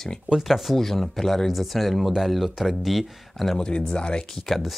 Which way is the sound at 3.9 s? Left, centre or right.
Left.